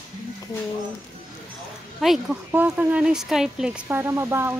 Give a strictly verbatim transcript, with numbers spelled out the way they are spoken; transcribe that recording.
Okay. Ay, kuha ka nga ng Skyflakes para mabaon.